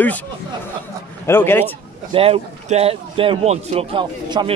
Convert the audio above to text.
Lose. I don't get it. They're one to look out. Tranmere.